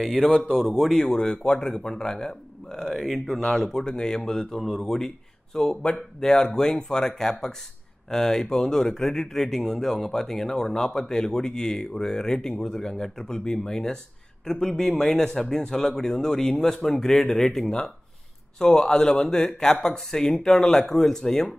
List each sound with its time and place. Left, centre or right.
0.0 s speech: centre
0.5 s speech: centre
0.9 s speech: centre